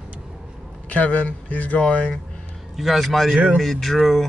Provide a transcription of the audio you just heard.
Kevin, he's going. You guys might even meet Drew.